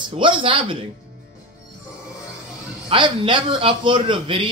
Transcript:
What is happening? I have never uploaded a video.